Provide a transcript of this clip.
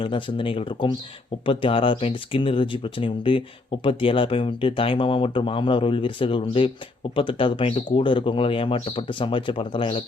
தான் சிந்தனைகள் இருக்கும். 36வது point skin allergy பிரச்சனை உண்டு. 37வது பாயிண்ட் தாய்மாமா மற்றும் மாமனார் உறவில் விரிசல்கள் உண்டு. 38வது பாயிண்ட் கூட இருக்கவங்களால் ஏமாற்றப்பட்டு சம்பாதிச்ச பணத்தெல்லாம்.